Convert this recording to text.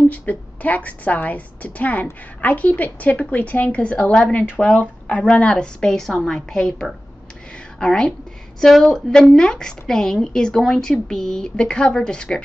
The text size to 10. I keep it typically 10 because 11 and 12, I run out of space on my paper. All right, so the next thing is going to be the cover description.